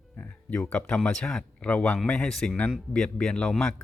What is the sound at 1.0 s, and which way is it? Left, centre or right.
Speech, centre.